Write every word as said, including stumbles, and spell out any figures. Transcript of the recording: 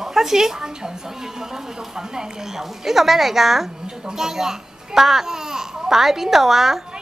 開始。呢個咩嚟㗎？八，擺喺邊度啊？